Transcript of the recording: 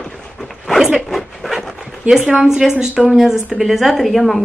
Если вам интересно, что у меня за стабилизатор, я могу